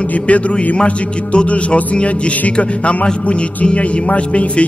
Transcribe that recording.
De Pedro e mais de que todos, Rosinha de Chica, a mais bonitinha e mais bem feitinha.